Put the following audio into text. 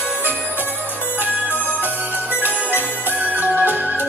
(no speech)